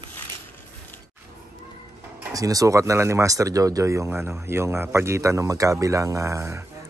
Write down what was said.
Sinusukat na lang ni Master Jojo yung pagitan ng magkabilang.